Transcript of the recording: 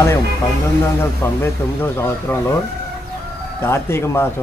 ఆలయం 1999వ సంవత్సరంలో కార్తీక మాసం.